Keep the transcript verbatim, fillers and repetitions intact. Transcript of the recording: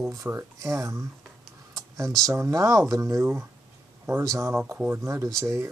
Over m. And so now the new horizontal coordinate is A.